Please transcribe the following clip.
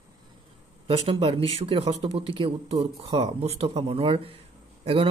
10 নম্বর, মিশুকের হস্তপ্রতীকে? উত্তর খ, মোস্তফা মনোয়ার। 11।